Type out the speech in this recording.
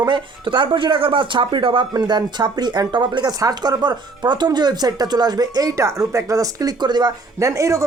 তো তারপর যেটা করবা, ছাপরি top up, then ছাপরি and top up লেখা সার্চ করার পর প্রথম যে ওয়েবসাইটটা চলে আসবে এইটার উপরে একটা জাস্ট ক্লিক করে দিবা। দেন এইরকম।